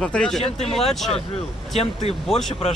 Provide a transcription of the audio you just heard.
Повторите. Чем ты младше, тем ты больше прожил.